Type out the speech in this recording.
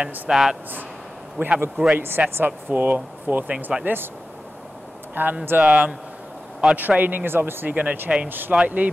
That we have a great setup for things like this. And our training is obviously going to change slightly.